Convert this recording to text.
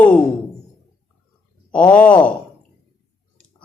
অ।